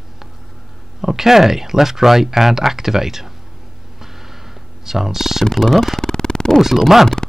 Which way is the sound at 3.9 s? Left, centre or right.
Centre.